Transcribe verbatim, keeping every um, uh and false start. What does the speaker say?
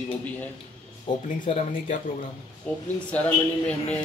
वो भी हैं। ओपनिंग सेरेमनी क्या प्रोग्राम है? ओपनिंग सेरेमनी में हमने।